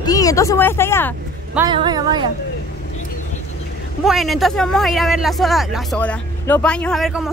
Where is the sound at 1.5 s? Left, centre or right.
Centre.